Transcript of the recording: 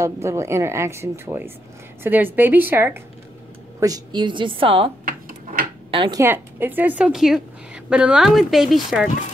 Little interaction toys. So there's Baby Shark, which you just saw. And I can't, it's just so cute. But along with Baby Shark,